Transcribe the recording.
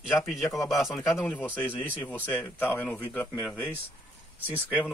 Já pedi a colaboração de cada um de vocês aí, se você está vendo o vídeo pela primeira vez, se inscreva no